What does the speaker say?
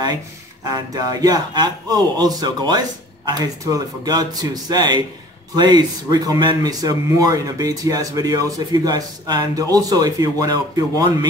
And yeah, oh, also guys, I totally forgot to say, please recommend me some more, you know, BTS videos if you guys, and also if you want me.